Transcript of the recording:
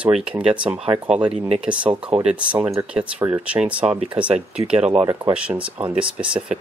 Where you can get some high quality Nikasil coated cylinder kits for your chainsaw, because I do get a lot of questions on this specific